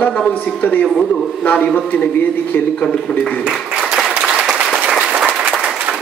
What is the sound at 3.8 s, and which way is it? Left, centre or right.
Applause, centre.